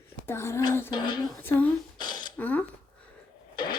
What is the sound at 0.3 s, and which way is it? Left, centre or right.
Speech, centre.